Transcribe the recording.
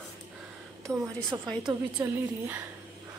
तो हमारी सफाई तो अभी चल ही रही है।